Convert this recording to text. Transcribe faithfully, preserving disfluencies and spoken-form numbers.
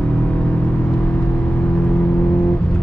(no speech)